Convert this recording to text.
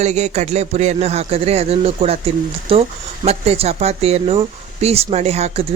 ಕಡಲೆಪುರಿಯನ್ನು ಹಾಕಿದ್ರೆ ಅದನ್ನು ಕೂಡ ತಿಂತು. ಮತ್ತು ಚಪಾತಿಯನ್ನು ಪೀಸ್ ಮಾಡಿ ಹಾಕಿದ್ವಿ.